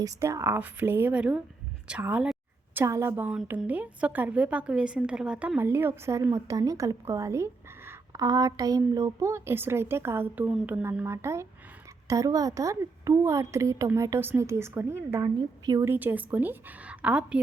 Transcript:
వేస్తే ఆ ఫ్లేవరు చాలా చాలా బాగుంటుంది. సో కరివేపాకు వేసిన తర్వాత మళ్ళీ ఒకసారి మొత్తాన్ని కలుపుకోవాలి. ఆ టైంలోపు ఎసురైతే కాగుతూ ఉంటుందన్నమాట. తరువాత 2 or 3 టొమాటోస్ని తీసుకొని దాన్ని ప్యూరీ చేసుకొని ఆ.